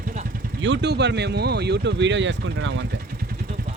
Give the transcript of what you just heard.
YouTuber మేము, YouTube video చేసుకుంటున్నాము అంతే.